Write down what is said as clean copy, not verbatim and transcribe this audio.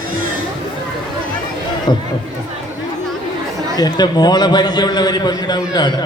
എന്റെ മോളെ പരിചയമുള്ളവർ പങ്കിടാവുണ്ടാണ്.